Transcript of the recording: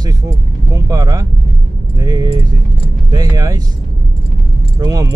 Vocês for comparar, R$ 10 para uma moto.